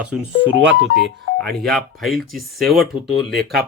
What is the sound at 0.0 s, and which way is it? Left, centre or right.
Speech, centre.